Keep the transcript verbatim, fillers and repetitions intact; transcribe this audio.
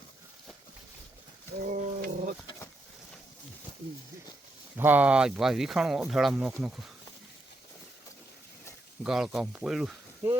ભાઈ ભાઈ, વિખાણું ભેળામાં નોખ નોખ ગાળ કામ પડ્યું.